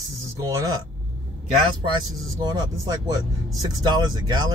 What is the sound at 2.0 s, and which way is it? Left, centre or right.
Speech, centre.